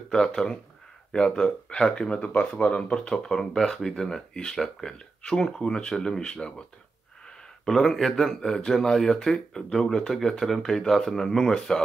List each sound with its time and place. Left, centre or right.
0.1 s speech: centre
7.6 s speech: centre